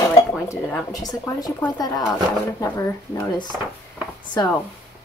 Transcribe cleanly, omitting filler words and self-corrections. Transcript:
I pointed it out, and she's like, why did you point that out? I would have never noticed. So.